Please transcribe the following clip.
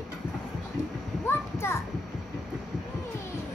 What the? Hey.